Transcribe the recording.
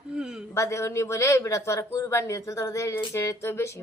বাদে উনি বলে, এই বেটা, তোরা কুরবানি দিতেন, তোরা তো বেশি।